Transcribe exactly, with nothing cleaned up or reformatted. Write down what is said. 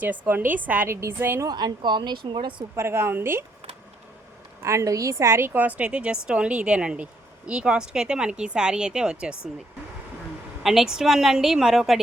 చేసుకోండి. Sari design and combination కూడా సూపర్గా ఉంది. అండ్ ఈ శారీ కాస్ట్ అయితే జస్ట్ ఓన్లీ ఇదేనండి. ఈ కాస్ట్కి అయితే మనకి ఈ శారీ అయితే వచ్చేస్తుంది. And next one అండి, మరొక.